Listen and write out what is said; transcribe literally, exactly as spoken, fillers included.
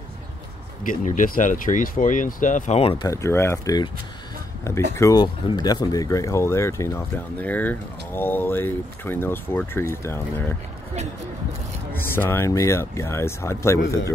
Getting your discs out of trees for you and stuff. I want a pet giraffe, dude. That'd be cool. That'd definitely be a great hole there, teeing off down there, all the way between those four trees down there. Sign me up, guys. I'd play with a giraffe.